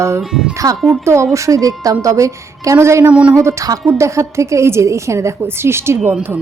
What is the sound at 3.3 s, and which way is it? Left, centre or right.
Speech, right.